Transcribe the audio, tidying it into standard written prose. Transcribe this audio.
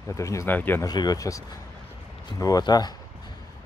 Я даже не знаю, где она живет сейчас. Вот, а.